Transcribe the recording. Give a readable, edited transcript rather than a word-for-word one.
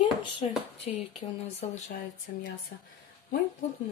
Інші, ті, які у нас залишаються м'ясо, ми будемо.